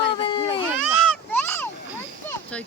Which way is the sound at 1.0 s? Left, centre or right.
Centre.